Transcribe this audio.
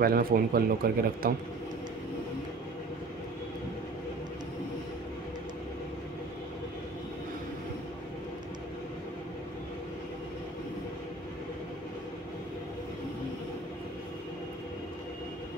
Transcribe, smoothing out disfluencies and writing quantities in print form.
पहले मैं फ़ोन को अनलॉक करके रखता हूँ।